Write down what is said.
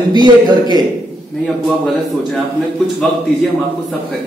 MBA करके। नहीं अब्बू, आप गलत सोच रहे हैं। आप हमें कुछ वक्त दीजिए, हम आपको सब करके।